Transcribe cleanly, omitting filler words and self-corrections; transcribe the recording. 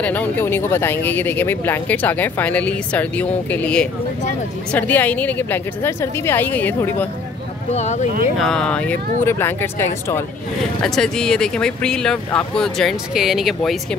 है ना उनके, उन्हीं को बताएंगे। ये देखिए भाई ब्लैंकेट्स आ गए हैं फाइनली सर्दियों के लिए। सर्दी आई नहीं लेकिन ब्लैंकेट्स, सर सर्दी भी आई गई है थोड़ी बहुत, अब तो आ गई है। हाँ, ये पूरे ब्लैंकेट्स का एक स्टॉल। अच्छा जी, ये देखें भाई प्री लव्ड आपको जेंट्स के यानी कि बॉयज़ के।